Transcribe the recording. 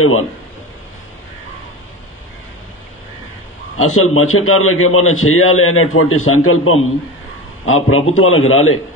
వాళ్ళు అసలు మత్స్యకారులకు ఏమైనా చేయాలి అనేటువంటి సంకల్పం ఆ ప్రభుత్వాలకు రాలే.